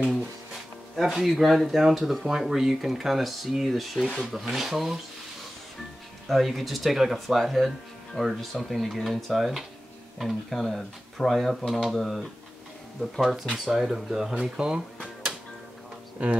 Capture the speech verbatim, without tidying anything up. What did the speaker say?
And after you grind it down to the point where you can kind of see the shape of the honeycombs, uh, you could just take like a flathead or just something to get inside and kind of pry up on all the, the parts inside of the honeycomb. And